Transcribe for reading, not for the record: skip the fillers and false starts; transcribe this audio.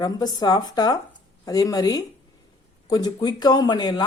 ரொம்ப சாஃப்டாக அதே மாதிரி கொஞ்சம் குயிக்காகவும் பண்ணிடலாம்.